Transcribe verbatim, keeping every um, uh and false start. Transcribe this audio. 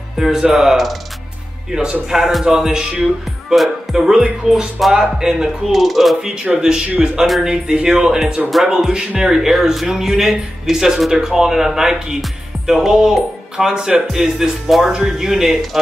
There's uh, you know, some patterns on this shoe, but the really cool spot and the cool uh, feature of this shoe is underneath the heel, and it's a revolutionary Air Zoom unit. At least that's what they're calling it on Nike. The whole concept is this larger unit.